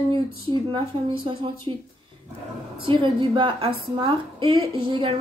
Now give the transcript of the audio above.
YouTube, ma famille 68 tiré du bas Asmar, et j'ai également